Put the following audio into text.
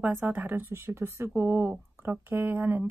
뽑아서 다른 숱실도 쓰고 그렇게 하는데.